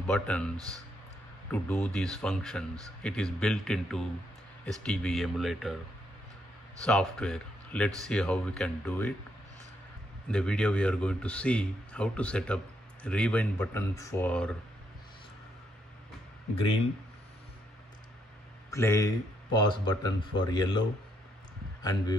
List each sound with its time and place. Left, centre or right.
0.0 s speech: centre
1.5 s a man's voice: centre
6.8 s a man's voice: centre
10.2 s a man's voice: centre
18.7 s speech: centre